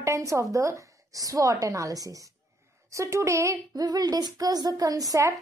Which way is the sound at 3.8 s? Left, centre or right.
Right.